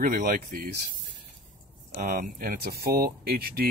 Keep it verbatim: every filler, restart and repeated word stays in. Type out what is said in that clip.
Really like these. Um, and it's a full H D.